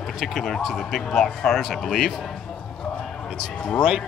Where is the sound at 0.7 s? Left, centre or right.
Centre.